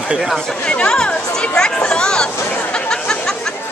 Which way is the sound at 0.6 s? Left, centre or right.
Left.